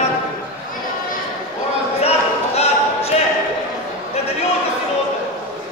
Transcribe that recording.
Še, nadaljujte si noter.